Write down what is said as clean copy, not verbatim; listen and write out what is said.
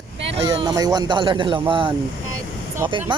Pero, Ayan, na may $1 na laman. Kahit Okay, sobrang